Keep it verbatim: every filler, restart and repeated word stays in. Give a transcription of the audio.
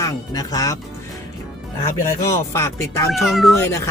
างนะครับ นะครับยังไงก็ฝากติดตามช่องด้วยนะค